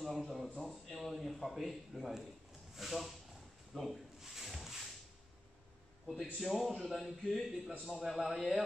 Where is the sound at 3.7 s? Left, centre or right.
Centre.